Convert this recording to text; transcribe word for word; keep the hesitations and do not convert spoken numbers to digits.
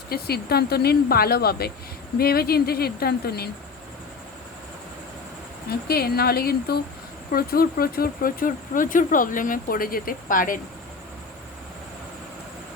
সিদ্ধান্ত নিন ভালোভাবে, ভেবে চিন্তে সিদ্ধান্ত নিন, ওকে? নাহলে কিন্তু প্রচুর প্রচুর প্রচুর প্রচুর প্রবলেমে পড়ে যেতে পারেন।